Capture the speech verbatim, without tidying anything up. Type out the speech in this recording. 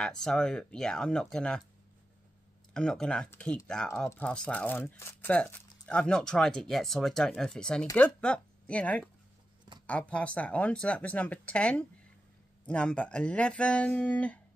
So yeah, I'm not gonna, I'm not gonna keep that. I'll pass that on. But I've not tried it yet, so I don't know if it's any good. But, you know, I'll pass that on. So that was number ten. Number eleven.